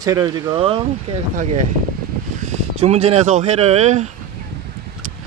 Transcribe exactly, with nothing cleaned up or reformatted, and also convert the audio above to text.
채를 지금 깨끗하게 주문진에서 회를.